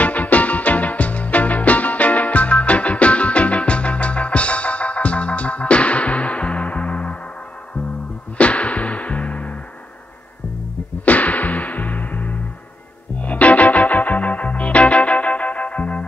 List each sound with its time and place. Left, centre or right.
0.0 s music: left
8.4 s music: left
11.1 s music: left